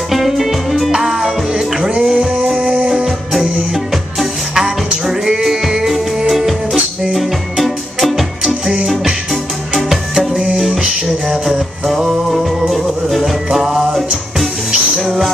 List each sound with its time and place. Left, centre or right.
0.1 s music: centre
1.0 s music: right
1.8 s music: right
3.7 s music: centre
11.9 s music: centre